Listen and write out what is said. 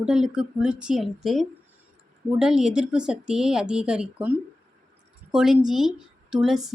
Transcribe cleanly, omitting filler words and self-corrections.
உடலுக்கு குளிர்ச்சி அளித்து உடல் எதிர்ப்பு சக்தியை அதிகரிக்கும். கொளிஞ்சி, துளசி.